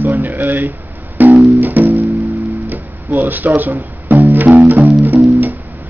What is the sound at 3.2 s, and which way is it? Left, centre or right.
Music, right.